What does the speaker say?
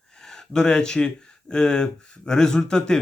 До речі, результативні.